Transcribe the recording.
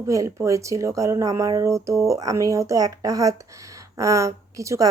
Help হয়েছিল, কারণ আমারও তো, আমিও তো একটা হাত কিছু।